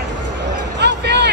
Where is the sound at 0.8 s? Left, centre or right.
Right.